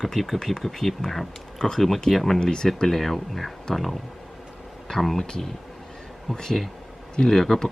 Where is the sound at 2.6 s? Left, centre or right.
Centre.